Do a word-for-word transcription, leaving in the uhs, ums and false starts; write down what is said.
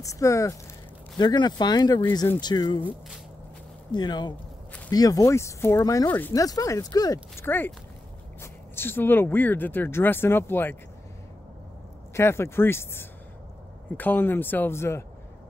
The, they're gonna find a reason to, you know, be a voice for a minority. And that's fine. It's good. It's great. It's just a little weird that they're dressing up like Catholic priests and calling themselves a